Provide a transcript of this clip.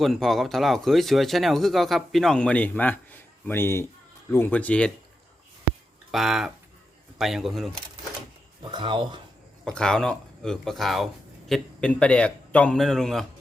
คนพอกับทะเล่าเคยสวย Channel คือเก่าครับพี่น้องมื้อนี้มามื้อนี้ลุงเพิ่นสิเฮ็ด ปลาหยังก็คือลุง ปลาขาว ปลาขาวเนาะเออปลาขาวเฮ็ดเป็นปลาแดกจ่อมเด้อเนาะลุงเนาะ